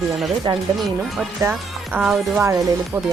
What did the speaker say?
പൊതിയണത്. രണ്ട് മീനും ഒറ്റ ആ ഒരു വാഴയിലയിൽ.